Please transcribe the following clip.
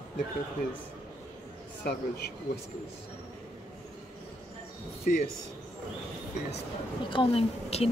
Look at his savage whiskers. Fierce, fierce. 이거는.